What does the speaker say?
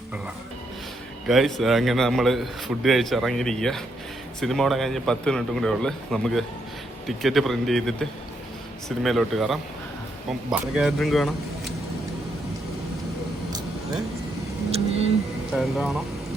Guys, അങ്ങനെ നമ്മൾ food കഴിച്ച് ഇറങ്ങിയിരിക്കുക. സിനിമ അവിടെ കഴിഞ്ഞ് 10 മിനിറ്റും കൂടെ ഉള്ളു. നമുക്ക് ടിക്കറ്റ് പ്രിന്റ് ചെയ്തിട്ട് സിനിമയിലോട്ട് കയറാം. അപ്പം ബാക്കി ഡ്രിങ്ക് വേണം? എന്താണോ?